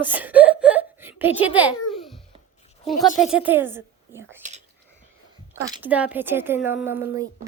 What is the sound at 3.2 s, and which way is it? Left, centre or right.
A woman's voice, centre.